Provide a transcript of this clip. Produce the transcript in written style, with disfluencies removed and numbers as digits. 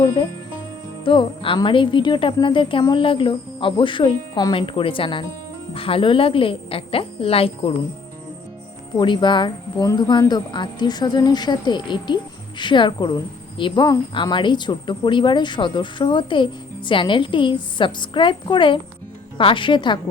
করবে। তো আমার এই ভিডিওটা আপনাদের কেমন লাগলো অবশ্যই কমেন্ট করে জানান। ভালো লাগলে একটা লাইক করুন। পরিবার, বন্ধুবান্ধব, আত্মীয় স্বজনের সাথে এটি শেয়ার করুন এবং আমার এই ছোট্ট পরিবারের সদস্য হতে চ্যানেলটি সাবস্ক্রাইব করে পাশে থাকুন।